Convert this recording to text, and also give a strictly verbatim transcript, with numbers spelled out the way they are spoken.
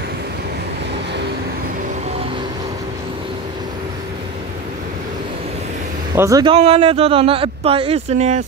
我是刚刚那做到那一百一十年。